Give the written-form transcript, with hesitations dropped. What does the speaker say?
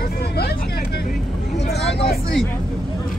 I don't see.